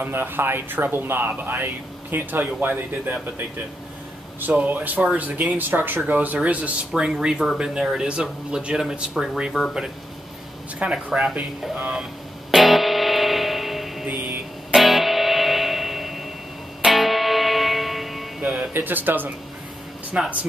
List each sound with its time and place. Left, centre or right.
0.0 s speech: right
12.0 s music: centre
18.4 s music: centre
18.7 s speech: right